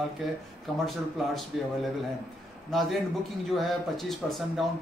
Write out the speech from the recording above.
के commercial plots भी available हैं। नाज़रीन, बुकिंग जो है 25% डाउन।